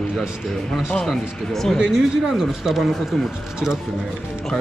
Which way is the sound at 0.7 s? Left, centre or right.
Centre.